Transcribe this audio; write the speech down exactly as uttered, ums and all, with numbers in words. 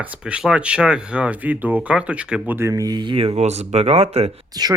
Прийшла черга відеокарточки, будемо її розбирати. Що